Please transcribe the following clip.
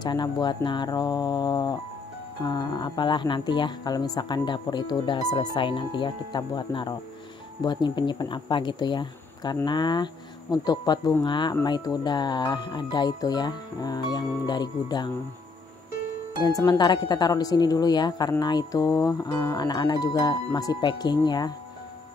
Rencana buat naro apalah nanti ya, kalau misalkan dapur itu udah selesai nanti ya, kita buat naro, buat nyimpen-nyimpen apa gitu ya. Karena untuk pot bunga emak itu udah ada itu ya, yang dari gudang. Dan sementara kita taruh di sini dulu ya, karena itu anak-anak juga masih packing ya.